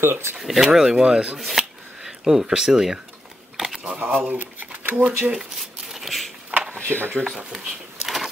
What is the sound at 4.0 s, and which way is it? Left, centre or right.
Speech, right.